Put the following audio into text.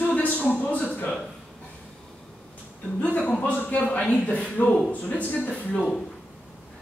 Do this composite curve. To do the composite curve, I need the flow. So let's get the flow.